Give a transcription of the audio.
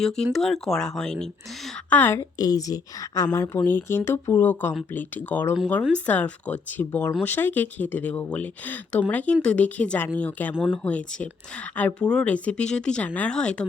কিন্তু আর করা হয়নি। আর এই যে আমার পনির কিন্তু পুরো কমপ্লিট, গরম গরম সার্ভ করছি, বরমশাইকে খেতে দেবো বলে। তোমরা কিন্তু দেখে জানিও কেমন হয়েছে। আর পুরো রেসিপি যদি জানার হয় তো।